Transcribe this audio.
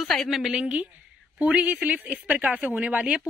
Size में मिलेंगी। पूरी ही स्लीव्स इस प्रकार से होने वाली है।